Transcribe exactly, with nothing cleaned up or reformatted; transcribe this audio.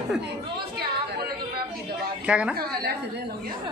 रोज क्या आप बोलो तो मैं अपनी दबा। क्या कहना?